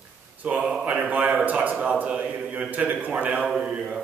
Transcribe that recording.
So on your bio, it talks about you attended Cornell, where you're a